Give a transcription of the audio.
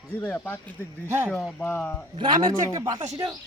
জি ভাইয়া, প্রাকৃতিক দৃশ্য বা গ্রামের যে একটা বাতাস, এটা।